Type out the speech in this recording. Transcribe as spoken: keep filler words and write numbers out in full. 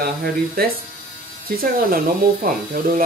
Heritage. Chính xác hơn là nó mô phỏng theo đôi loa.